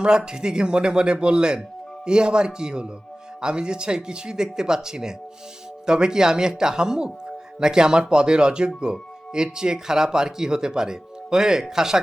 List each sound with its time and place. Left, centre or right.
0.0 s speech: centre